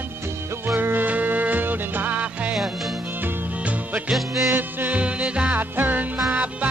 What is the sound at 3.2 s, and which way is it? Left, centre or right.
Music, right.